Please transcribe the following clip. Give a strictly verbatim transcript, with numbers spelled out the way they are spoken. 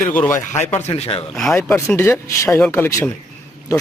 গরু ভাই, high percent Sahiwal. High পার্সেন্টেজের Sahiwal collection.